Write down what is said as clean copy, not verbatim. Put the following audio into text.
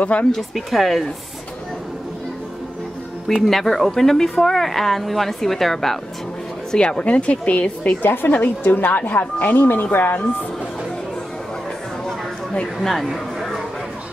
Of them just because we've never opened them before and we want to see what they're about. So yeah, we're gonna take these. They definitely do not have any mini brands. Like none.